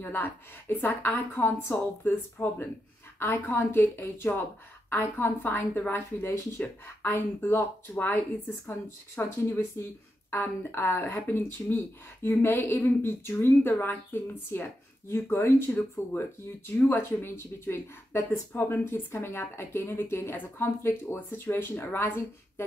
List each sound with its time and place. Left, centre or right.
0.0 s speech: left
6.2 s a woman's voice: left